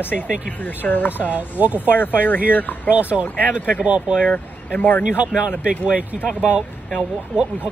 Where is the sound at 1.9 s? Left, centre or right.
Left.